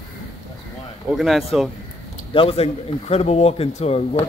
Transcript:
Organized. So that was an incredible walking tour. We worked.